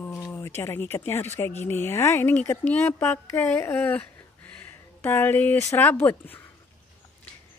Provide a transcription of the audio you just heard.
Cara ngikatnya harus kayak gini ya. Ini ngikatnya pakai tali serabut.